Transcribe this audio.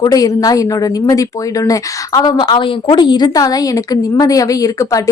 கூட இருந்தா என்னோட நிம்மதி போயிடும்னு. அவ என் கூட இருந்தாதான் எனக்கு நிம்மதியாவே இருக்கு பாட்டி.